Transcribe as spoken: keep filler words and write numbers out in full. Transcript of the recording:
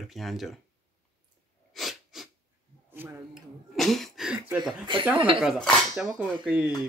Piangere. Aspetta, facciamo una cosa. Facciamo come quei.